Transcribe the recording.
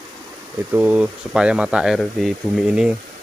Itu supaya mata air di bumi ini.